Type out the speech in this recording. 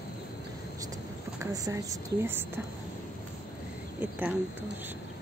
Чтобы показать место. И там тоже.